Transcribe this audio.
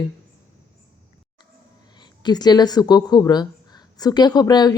किसलेलं सुकं खोबरं. सुक्या खोबऱ्याऐवजी.